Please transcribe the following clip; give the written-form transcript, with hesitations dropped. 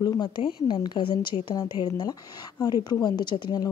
ಮತ್ತು ನನ್ನ ಕಸಿನ್ ಚೇತನ್ ಅಂತ ಹೇಳಿದ್ನಲ್ಲ, ಅವರಿಬ್ಬರು ಒಂದು ಛತ್ರಿನಲ್ಲಿ.